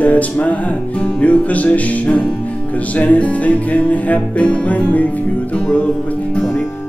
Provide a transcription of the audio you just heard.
That's my new position, 'cause anything can happen when we view the world with 20.